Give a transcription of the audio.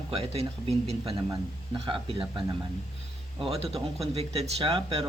Ko, ito'y nakabinbin pa naman, nakaapila pa naman. Oo, totoong convicted siya, pero